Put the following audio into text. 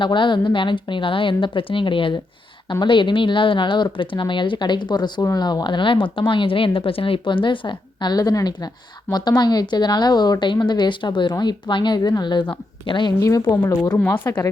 கூட அதை வந்து மேனேஜ் பண்ணிடலாம். அதனால் எந்த பிரச்சனையும் கிடையாது. நம்மள்ட்ட எதுவுமே இல்லாதனால ஒரு பிரச்சனை. நம்ம ஏதாச்சும் கடைக்கு போகிற சூழ்நிலை ஆகும். அதனால் மொத்தமாக வாங்கி வச்சுட்டா எந்த பிரச்சனையும் இல்லை. இப்போ வந்து நல்லதுன்னு நினைக்கிறேன். மொத்தமாக வாங்கி வச்சதுனால ஒரு ஒரு டைம் வந்து வேஸ்ட்டாக போயிடும். இப்போ வாங்கி வைக்கிறது நல்லது தான். ஏன்னா எங்கேயுமே போக முடியல. ஒரு மாதம்.